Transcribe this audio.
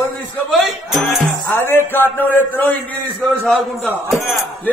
తీసుకుపోయి అదే కట్నం ఎత్తున్నావు ఇంటికి తీసుకుపోయి సాగుకుంటా.